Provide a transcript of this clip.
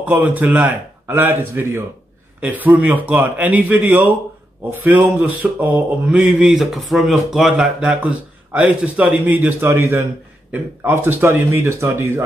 Going to lie, I like this video. It threw me off guard. Any video or films or movies that could throw me off guard like that, because I used to study media studies, and after studying media studies,